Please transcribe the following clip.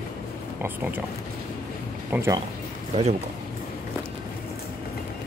マストンちゃん。トンちゃん、大丈夫か。